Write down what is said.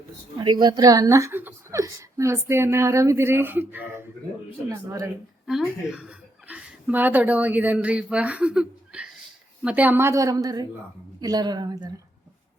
ಅವ್ರಿಗೆ ಬಂದ್ರ ಅಣ್ಣ. ನಮಸ್ತೆ ಅಣ್ಣ, ಆರಾಮಿದ್ದೀರಿ? ನಾನು ಆರಾಮ. ಹಾಂ, ಭಾಳ ದೊಡ್ಡವಾಗಿದ್ದಾನ್ರಿ ಪ. ಮತ್ತೆ ಅಮ್ಮ ಅದು ಆರಾಮದಾರ್ರಿ? ಎಲ್ಲರೂ ಆರಾಮಿದ್ದಾರೆ.